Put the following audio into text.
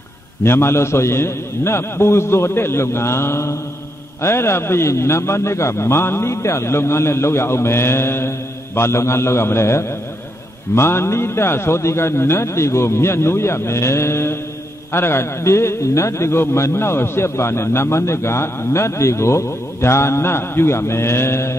မြန်မာလိုဆိုရင်နတ်ပူဇော်တဲ့လုပ်ငန်း။အဲ့ဒါပြီးနံပါတ်2ကမာနိတလုပ်ငန်းလည်းလုပ်ရအောင်မယ်။ဘာလုပ်ငန်းလုပ်ရမလဲ။မာနိတဆိုသည်ကနတ်တွေကိုမြတ်နိုးရမယ်။အဲ့ဒါကတစ်နတ်တွေကိုမနှောက်ယှက်ပါနဲ့။နံပါတ်2ကနတ်တွေကိုဒါနပြုရမယ်။